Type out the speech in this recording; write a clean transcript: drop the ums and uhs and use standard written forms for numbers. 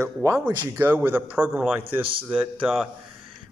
Why would you go with a program like this that